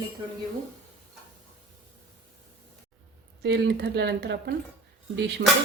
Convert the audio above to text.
निथळून घेऊ. तेल निथरल्यानंतर आपण डिशमध्ये.